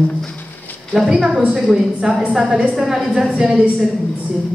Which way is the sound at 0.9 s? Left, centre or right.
Centre.